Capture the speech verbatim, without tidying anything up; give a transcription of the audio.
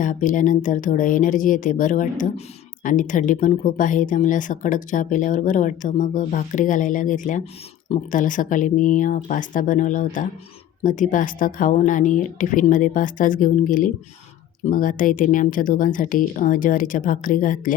चहा पिल्यानंतर थोडं एनर्जी येते, बरं वाटतं आणि थंडी पण खूप आहे, त्यामुळे असं कडक चहा पिल्यावर बरं वाटतं. मग भाकरी घालायला घेतल्या. मुक्ताला सकाळी मी पास्ता बनवला होता, मग ती पास्ता खाऊन आणि टिफिनमध्ये पास्ताच घेऊन गेली. मग आता इथे मी आमच्या दोघांसाठी ज्वारीच्या भाकरी घातल्या.